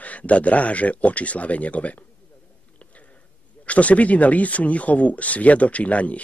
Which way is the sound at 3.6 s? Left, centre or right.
Left.